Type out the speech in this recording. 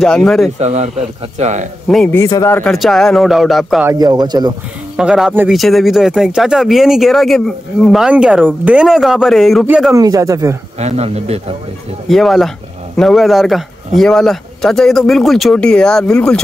जानवर है। 20,000 रुपये खर्चा है। नहीं, 20,000 खर्चा आया, नो डाउट आपका आ गया होगा, चलो। मगर आपने पीछे से भी तो इतने, चाचा ये नहीं कह रहा कि मांग क्या रहो, देने कहाँ पर है, एक रुपया कम नहीं चाचा। फिर फाइनल 90 तक। ये वाला 90,000 का, ये वाला चाचा ये तो बिल्कुल छोटी है यार, बिल्कुल।